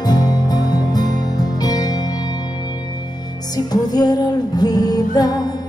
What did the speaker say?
Si pudiera olvidar.